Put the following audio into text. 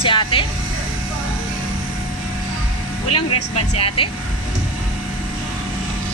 Si ate? Walang wristband si ate?